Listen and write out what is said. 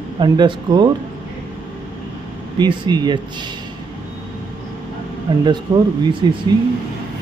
Underscore PCH underscore VCC.